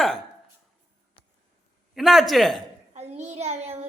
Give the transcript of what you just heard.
என்னாச்சு? அது நீராவியா.